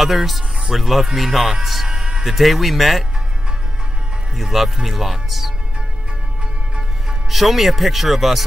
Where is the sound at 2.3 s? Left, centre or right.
Centre.